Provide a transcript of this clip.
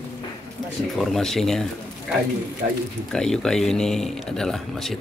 Informasinya, kayu-kayu ini adalah masih.